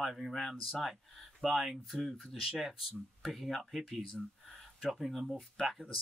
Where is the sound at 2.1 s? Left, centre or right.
Centre.